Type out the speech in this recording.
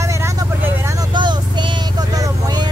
Verano, porque el verano todo seco, todo muerto.